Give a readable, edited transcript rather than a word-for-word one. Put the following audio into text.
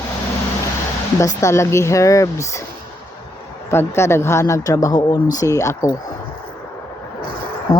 Basta lagi herbs. Pagka daghanag trabahoon si ako.